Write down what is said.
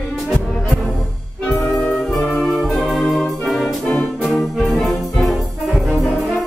(no speech)